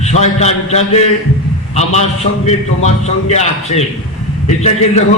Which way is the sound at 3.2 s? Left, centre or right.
Centre.